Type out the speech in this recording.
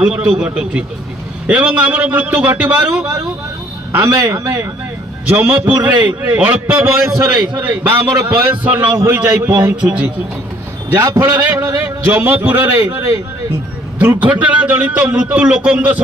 ମୃତ୍ୟୁ ଘଟୁଛି ଏବଂ ଆମର ମୃତ୍ୟୁ ଘଟିବାରୁ ଆମେ ଯମପୁରରେ ଅଳ୍ପ ବୟସରେ ବା ଆମର ବୟସ ନ ହୋଇଯାଇ ପହଞ୍ଚୁଛି, ଯାହାଫଳରେ ଯମପୁରରେ ଦୁର୍ଘଟଣା ଜନିତ ମୃତ୍ୟୁ ଲୋକଙ୍କ।